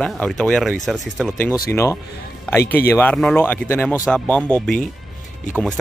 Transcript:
Ahorita voy a revisar si este lo tengo, si no, hay que llevárnoslo. Aquí tenemos a Bumblebee. Y como está